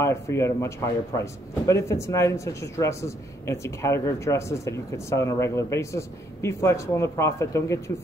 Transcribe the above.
It for you at a much higher price. But if it's an item such as dresses, and it's a category of dresses that you could sell on a regular basis, be flexible on the profit. Don't get too